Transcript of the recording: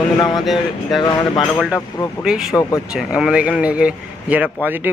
বন্ধুরা, আমাদের দেখো আমাদের 12 ভোল্টটা পুরোপুরি শো করছে। আমাদের এখানে যেটা পজিটিভ।